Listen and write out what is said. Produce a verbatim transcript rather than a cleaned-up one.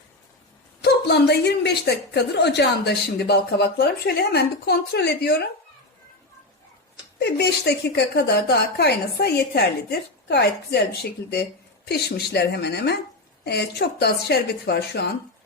Toplamda yirmi beş dakikadır ocağımda şimdi bal kabaklarım. Şöyle hemen bir kontrol ediyorum. Ve beş dakika kadar daha kaynasa yeterlidir. Gayet güzel bir şekilde pişmişler hemen hemen. Evet, çok da az şerbet var şu an.